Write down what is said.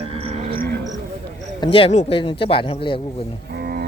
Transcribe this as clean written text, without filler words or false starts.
มันแยกลูกเป็นเจ้าบาทนะครับเรียกลูกเป็น